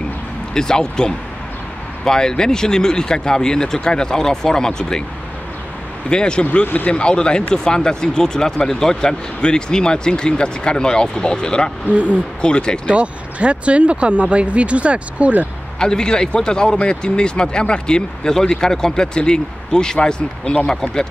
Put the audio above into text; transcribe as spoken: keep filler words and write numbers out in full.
Ist auch dumm. Weil wenn ich schon die Möglichkeit habe, hier in der Türkei das Auto auf Vordermann zu bringen, wäre ja schon blöd, mit dem Auto dahin zu fahren, das Ding so zu lassen, weil in Deutschland würde ich es niemals hinkriegen, dass die Karre neu aufgebaut wird, oder? Mhm. Kohletechnik. Doch, hättest du hinbekommen, aber wie du sagst, Kohle. Also wie gesagt, ich wollte das Auto mal jetzt demnächst mal Emrah geben, der soll die Karre komplett zerlegen, durchschweißen und nochmal komplett